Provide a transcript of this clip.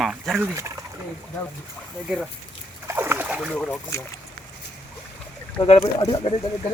జరుగుది. దగ్గర.